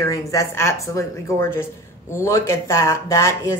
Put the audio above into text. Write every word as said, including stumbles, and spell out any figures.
Earrings. That's absolutely gorgeous. Look at that. That is